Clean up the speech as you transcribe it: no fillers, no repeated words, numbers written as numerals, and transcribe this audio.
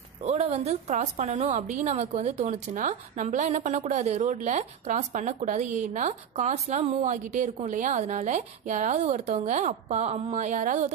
ரோடை வந்து கிராஸ் பண்ணணும் அப்படின்னு நமக்கு வந்து தோணுச்சுன்னா நம்மளாம் என்ன பண்ணக்கூடாது? ரோட்ல கிராஸ் பண்ணக்கூடாது. ஏன்னா கார்ஸ்லாம் மூவ் ஆகிட்டே இருக்கும் இல்லையா? அதனால யாராவது ஒருத்தவங்க, அப்பா அம்மா யாராவது ஒருத்தர்.